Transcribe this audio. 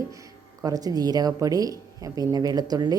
കുറച്ച് ജീരകപ്പൊടി, പിന്നെ വെളുത്തുള്ളി.